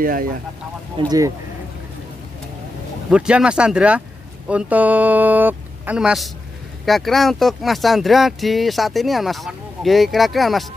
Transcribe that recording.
Iya. Nggih. Kemudian Mas Chandra, untuk anu Mas, kira-kira untuk Mas Chandra di saat ini ya Mas. Nggih, kira-kira Mas.